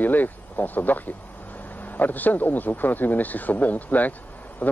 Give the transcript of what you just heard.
Je leeft, althans dat dacht je. Uit recent onderzoek van het Humanistisch Verbond blijkt dat een